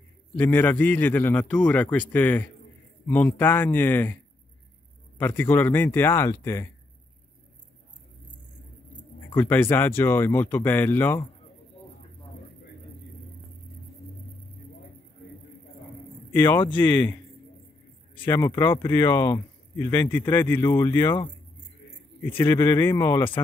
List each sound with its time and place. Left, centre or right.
0.4 s a man's voice: centre
9.3 s a man's voice: centre
16.3 s a man's voice: centre
18.2 s speech: centre
20.1 s a man's voice: centre